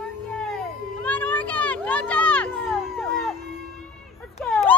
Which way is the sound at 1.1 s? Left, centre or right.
Centre.